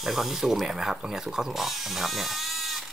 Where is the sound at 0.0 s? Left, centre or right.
Centre.